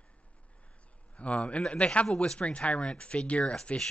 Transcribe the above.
And they have a Whispering Tyrant figure